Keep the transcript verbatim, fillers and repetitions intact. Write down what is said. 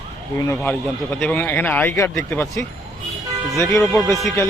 বিভিন্ন ভারী যন্ত্রপাতি এবং এখানে I guard দেখতে পাচ্ছি, যেগুলোর ওপর বেসিক্যালি।